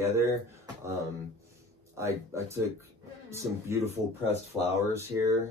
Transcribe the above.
Together. I took some beautiful pressed flowers here.